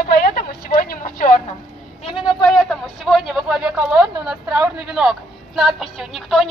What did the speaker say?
Поэтому сегодня мы в черном. Именно поэтому сегодня во главе колонны у нас траурный венок с надписью «Никто не